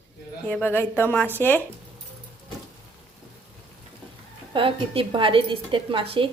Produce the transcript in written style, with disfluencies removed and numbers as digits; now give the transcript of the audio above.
हे बघा इथं मासे, किती भारी दिसतेत मासे.